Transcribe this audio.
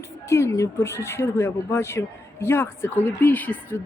В Кельні, в першу чергу, я побачив, як це, коли більшість людей.